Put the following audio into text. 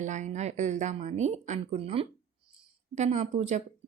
ఎలా అయినా వెళ్దామని అనుకున్నాం. ఇంకా నా పూజ.